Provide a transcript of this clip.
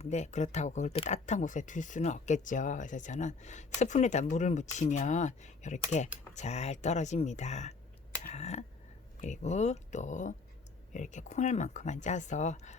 근데 그렇다고 그걸 또 따뜻한 곳에 둘 수는 없겠죠. 그래서 저는 스푼에다 물을 묻히면 이렇게 잘 떨어집니다. 자, 그리고 또 이렇게 콩알만큼만 짜서.